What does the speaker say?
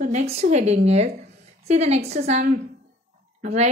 So next heading is, see the next sum. Write.